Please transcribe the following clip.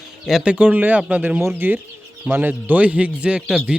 এতে করলে আপনাদের মুরগির মানে দৈহিক যে একটা